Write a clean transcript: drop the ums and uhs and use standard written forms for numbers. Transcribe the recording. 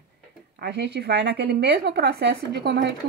A gente vai naquele mesmo processo de como a gente